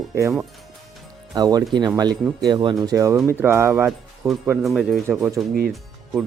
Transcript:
એમ આ ઓળખીના માલિકનું કહેવાનું છે. હવે મિત્રો, આ વાત ખૂટ પણ તમે જોઈ શકો છો, ગીર ખૂટ.